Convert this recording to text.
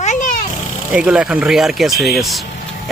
এগুলো এখন rare case হয়ে গেছে।